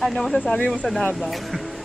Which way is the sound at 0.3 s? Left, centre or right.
Left.